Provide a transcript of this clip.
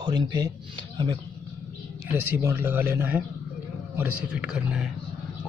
और इन पे हमें रस्सी बॉन्ड लगा लेना है और इसे फिट करना है।